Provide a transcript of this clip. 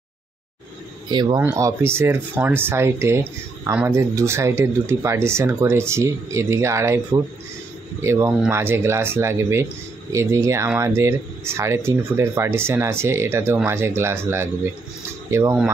এবং অফিসের ফ্রন্ট সাইডে আমাদের দু সাইডে দুটি পার্টিশন করেছি, এদিকে 2.5 ফুট এবং মাঝে গ্লাস লাগবে। এদিকে আমাদের 3.5 ফুটের পার্টিশন আছে, এটাতেও মাঝে গ্লাস লাগবে। এবং।